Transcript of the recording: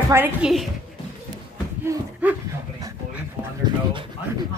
Find a key. Company employees will undergo.